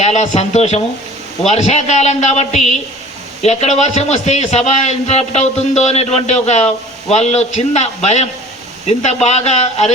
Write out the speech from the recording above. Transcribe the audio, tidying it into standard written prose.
చాలా సంతోషము. వర్షాకాలం కాబట్టి ఎక్కడ వర్షం వస్తే ఈ సభ ఇంటరప్ట్ అవుతుందో అనేటువంటి ఒక వాళ్ళు చిన్న భయం. ఇంత బాగా.